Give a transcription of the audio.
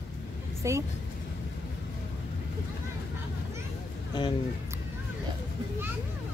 See? And.